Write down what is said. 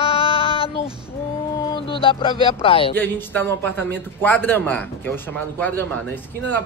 Lá no fundo dá pra ver a praia. E a gente tá no apartamento Quadramar, que é o chamado Quadramar, na esquina da